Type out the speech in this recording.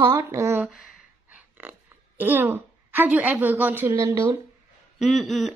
Have you ever gone to London?